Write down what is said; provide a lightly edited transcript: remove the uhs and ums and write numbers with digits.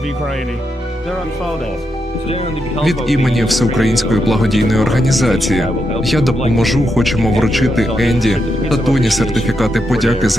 Від імені Всеукраїнської благодійної організації «Я допоможу» хочемо вручити Енді та Тоні сертифікати подяки за